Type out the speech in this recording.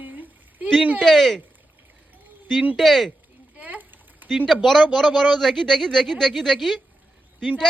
তিনটে, তিনটে, তিনটে বড় বড় বড়, দেখি দেখি দেখি দেখি দেখি, তিনটে।